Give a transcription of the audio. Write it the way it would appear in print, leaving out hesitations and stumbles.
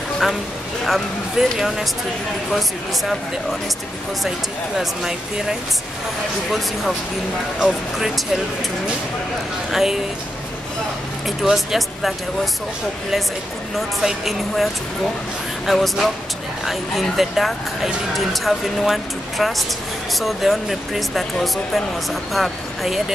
I'm very honest with you because you deserve the honesty, because I take you as my parents, because you have been of great help to me. It was just that I was so hopeless. I could not find anywhere to go. I was locked in the dark. I didn't have anyone to trust. So the only place that was open was a pub. I ended